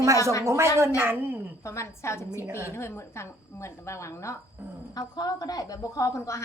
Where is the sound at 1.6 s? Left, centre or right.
Left.